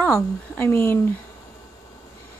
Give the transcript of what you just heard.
Wrong? I mean.